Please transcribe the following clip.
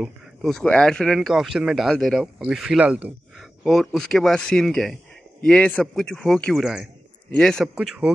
तो उसको add friend का ऑप्शन मैं डाल दे रहा हूँ अभी फ़िलहाल तो। और उसके बाद सीन क्या है, ये सब कुछ हो क्यों रहा है, ये सब कुछ हो।